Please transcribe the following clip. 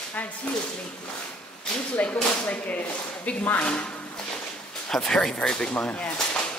And seriously, it looks like almost like a big mine. A very, very big mine. Yeah.